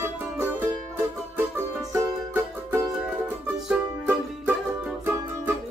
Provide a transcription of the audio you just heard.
Paz. Eu de sua brilha, por favor.